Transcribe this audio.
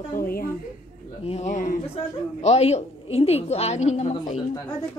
Oh, yan. Oo. Oh, hindi ko anihin naman kayo.